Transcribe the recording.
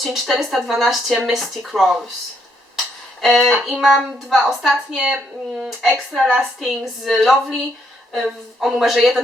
Odcień 412 Mystic Rose. I mam dwa ostatnie, Extra Lasting z Lovely o numerze 1.